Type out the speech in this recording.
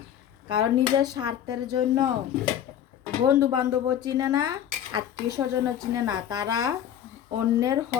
কারণ নিজের স্বার্থের জন্য বন্ধু বান্ধবও চিনে না, আত্মীয় স্বজনও চিনে না, তারা অন্যের।